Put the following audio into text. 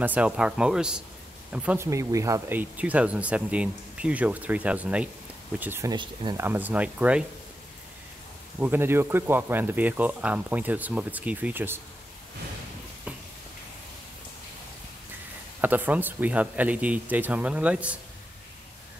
MSL Park Motors. In front of me we have a 2017 Peugeot 3008, which is finished in an Amazonite grey. We're going to do a quick walk around the vehicle and point out some of its key features. At the front we have LED daytime running lights.